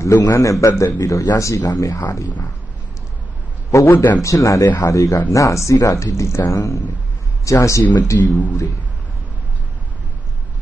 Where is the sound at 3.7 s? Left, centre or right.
Left.